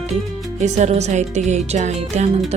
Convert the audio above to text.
हे सर्व साहित्य घ्यायचे आहे. त्यानंतर.